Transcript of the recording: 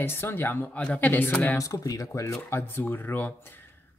Adesso andiamo ad aprirle. Adesso andiamo a scoprire quello azzurro.